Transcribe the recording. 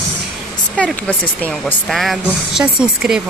Espero que vocês tenham gostado. Já se inscrevam.